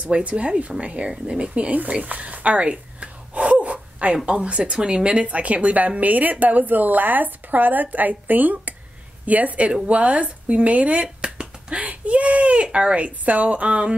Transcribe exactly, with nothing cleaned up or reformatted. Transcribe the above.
Way too heavy for my hair and they make me angry. All right. Whew. I am almost at twenty minutes. I can't believe I made it. That was the last product, I think. Yes, it was. We made it. Yay! All right. So, um,